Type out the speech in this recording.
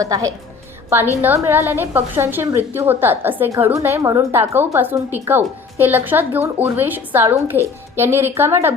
आहे. पाणी न मिळाल्याने पक्ष्यांचे मृत्यू होतात. असे घडू नये म्हणून टाकाऊपासून टिकाऊ हे लक्षात घेऊन उर्वेश साळुंखे यांनी रिकाम्या.